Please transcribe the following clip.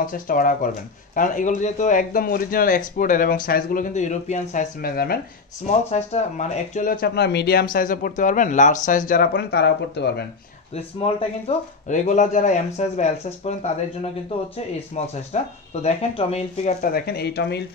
সাইজটা অর্ডার করবেন, কারণ এগুলো যেহেতু একদম অরিজিনাল এক্সপোর্টের এবং সাইজগুলো কিন্তু European size measurement. Small সাইজটা মানে অ্যাকচুয়ালি হচ্ছে আপনারা মিডিয়াম সাইজও পড়তে পারবেন, লার্জ সাইজ যারা পড়েন তারাও পড়তে পারবেন। তো স্মলটা কিন্তু রেগুলার যারা এম সাইজ বা এল সাইজ পরেন তাদের জন্য কিন্তু হচ্ছে এই স্মল সাইজটা। তো দেখেন টমি হিলফিগারটা দেখেন, এই টমি।